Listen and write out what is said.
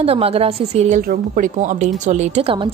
அந்த மகராசி சீரியல் ரொம்ப பிடிக்கும் அப்படின்னு சொல்லிட்டு கமெண்ட்.